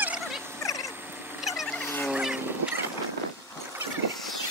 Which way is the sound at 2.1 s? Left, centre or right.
Centre.